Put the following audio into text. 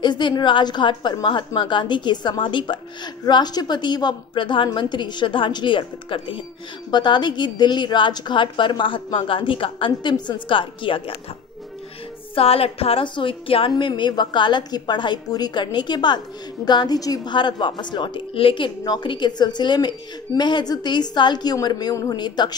इस दिन राजघाट पर महात्मा गांधी की समाधि पर राष्ट्रपति व प्रधानमंत्री श्रद्धांजलि अर्पित करते हैं। बता दें कि दिल्ली राजघाट पर महात्मा गांधी का अंतिम संस्कार किया गया था। साल 1891 में वकालत की पढ़ाई पूरी करने के बाद गांधी जी भारत वापस लौटे, लेकिन नौकरी के सिलसिले में महज 23 साल की उम्र में उन्होंने दक्षिण